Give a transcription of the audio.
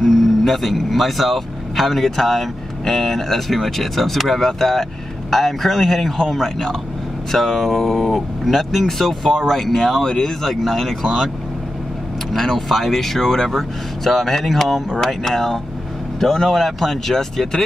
Nothing. Myself, having a good time, and that's pretty much it. So I'm super happy about that. I'm currently heading home right now. So nothing so far right now. It is like 9 o'clock, 9:05-ish or whatever. So I'm heading home right now. Don't know what I plan just yet. Today.